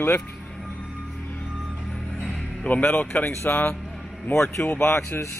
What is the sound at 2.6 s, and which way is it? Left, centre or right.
Speech, left.